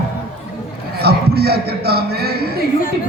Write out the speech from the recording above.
அப்படியா கேட்டாமே? யூடியூப்.